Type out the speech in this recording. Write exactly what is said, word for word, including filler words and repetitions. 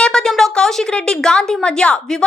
నేపథ్యంలో కౌశిక్ రెడ్డి, గాంధీ మధ్య వివాదం.